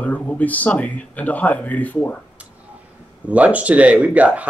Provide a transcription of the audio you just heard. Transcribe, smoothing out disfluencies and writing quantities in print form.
Will be sunny and a high of 84. Lunch today, we've got